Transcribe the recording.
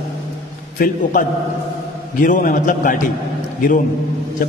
Fill उक़द, गिरोह में मतलब गाठी, गिरोह में। जब।